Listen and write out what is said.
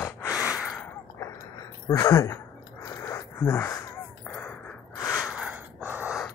Right. No.